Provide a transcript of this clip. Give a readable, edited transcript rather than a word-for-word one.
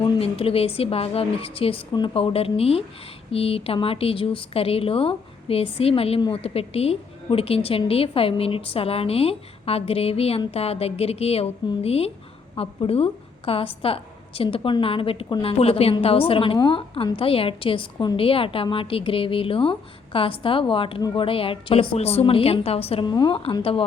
మెంతులు వేసి బాగా మిక్స్ చేసుకున్న పౌడర్ని ఈ టమాటీ జ్యూస్ కర్రీలో వేసి మళ్ళీ మూత పెట్టి ఉడికించండి 5 మినిట్స్. అలానే ఆ గ్రేవీ అంతా దగ్గరికి అవుతుంది. అప్పుడు కాస్త చింతపండు నానబెట్టుకున్నాం, పులుపు ఎంత అవసరమో అంత యాడ్ చేసుకోండి. ఆ టమాటీ గ్రేవీలో కాస్త వాటర్ని కూడా యాడ్ పులుసు మనకి ఎంత అవసరమో అంత.